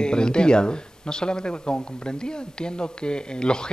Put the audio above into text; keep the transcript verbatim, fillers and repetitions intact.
Comprendía, ¿no? No solamente comprendía, entiendo que los